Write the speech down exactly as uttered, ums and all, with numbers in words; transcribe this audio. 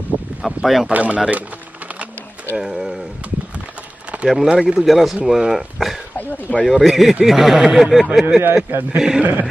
Apa yang paling menarik? Eh, yang menarik itu jalan sama Pak Yori. Pak Yori. Pak Yori akan.